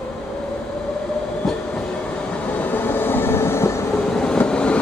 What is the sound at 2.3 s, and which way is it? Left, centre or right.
Train, centre.